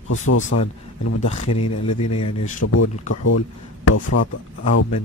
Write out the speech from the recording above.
خصوصا المدخنين الذين يعني يشربون الكحول بإفراط أو من.